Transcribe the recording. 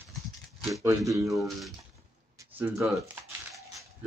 Di pwede yung single.